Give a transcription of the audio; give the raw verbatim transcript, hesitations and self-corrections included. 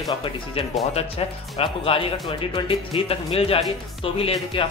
तो आपका डिसीजन बहुत अच्छा है। और आपको गाड़ी अगर twenty twenty three तक मिल जा रही है तो भी ले के।